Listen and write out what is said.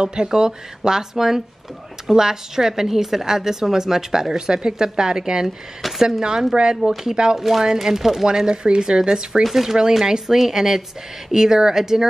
Pickle, last one, last trip, and he said this one was much better, so I picked up that again. Some naan bread, we'll keep out one and put one in the freezer. This freezes really nicely, and it's either a dinner